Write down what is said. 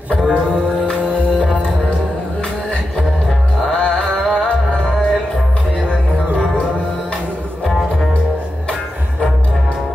Good. I'm feeling good.